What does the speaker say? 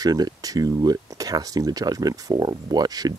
To casting the judgment for what should